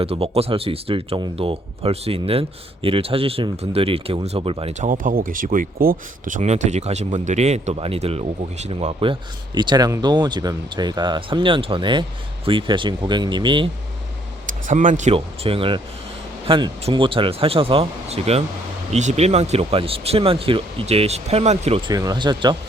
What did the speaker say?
그래도 먹고 살 수 있을 정도 벌 수 있는 일을 찾으신 분들이 이렇게 운수업을 많이 창업하고 계시고 있고, 또 정년퇴직하신 분들이 또 많이들 오고 계시는 것 같고요. 이 차량도 지금 저희가 3년 전에 구입하신 고객님이 3만 킬로 주행을 한 중고차를 사셔서 지금 21만 킬로까지 17만 킬로, 이제 18만 킬로 주행을 하셨죠.